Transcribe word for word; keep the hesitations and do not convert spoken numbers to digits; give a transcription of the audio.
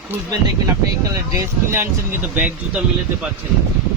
খুঁজবেন, দেখবেন আপনি এই কালার ড্রেস কিনে আনছেন কিন্তু ব্যাগ জুতা মিলাতে পারছেন না।